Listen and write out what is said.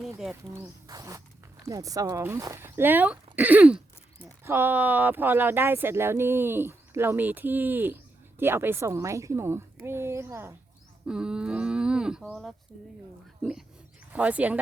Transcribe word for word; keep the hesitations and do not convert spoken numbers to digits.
นี่แดดนี่ แดดสองแล้ว พอพอเราได้เสร็จแล้วนี่ เรามีที่ที่เอาไปส่งไหมพี่หมู มีค่ะ อืม เขารับซื้ออยู่ ขอเสียง